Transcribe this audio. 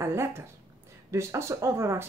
Letter. Dus als er onverwachts